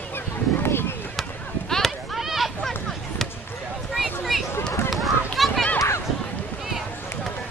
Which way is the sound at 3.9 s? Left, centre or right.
Centre.